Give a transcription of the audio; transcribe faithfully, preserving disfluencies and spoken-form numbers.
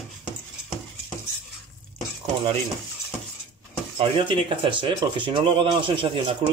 con la harina. La harina tiene que hacerse, ¿eh? Porque si no luego da una sensación a crudo.